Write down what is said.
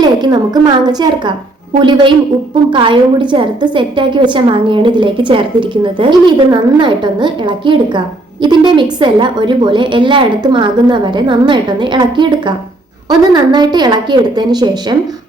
ഇതിലേക്ക് നമുക്ക് മാങ്ങ ചേർക്കാം. ഉലുവയും ഉപ്പും കായവും കൂടി ചേർത്ത് സെറ്റാക്കി വെച്ച മാങ്ങയാണ് ഇതിലേക്ക് ചേർത്തിരിക്കുന്നത്. ഇനി ഇത് നന്നായിട്ടൊന്ന് ഇളക്കിയെടുക്കാം. ഇതിന്റെ മിക്സ് എല്ലാം ഒരുപോലെ എല്ലായിടത്തും ആകുന്നവരെ നന്നായിട്ടൊന്ന് ഇളക്കിയെടുക്കാം. ഒന്ന് നന്നായിട്ട് ഇളക്കിയെടുത്തതിന് ശേഷം